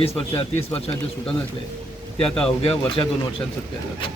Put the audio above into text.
20 वर्सां, 30 वर्सां जे सुटनासले ते आतां अवघ्या वर्सा 2 वर्सांत सुटके जाता.